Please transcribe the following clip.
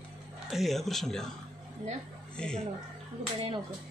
ഏയ്, അത് പ്രശ്നമില്ല. ഇല്ല, നമുക്ക് പെരേ നോക്ക്.